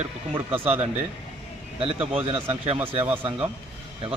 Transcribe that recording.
కుక్కుమూడి ప్రసాద్ అండి, దళిత బహుజన సంక్షేమ సేవా సంఘం.